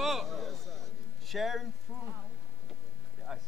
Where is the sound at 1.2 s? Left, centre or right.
Centre.